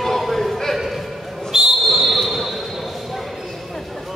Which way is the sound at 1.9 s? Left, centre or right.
Centre.